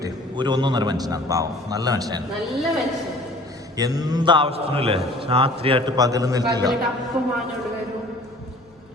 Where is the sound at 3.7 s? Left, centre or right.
Centre.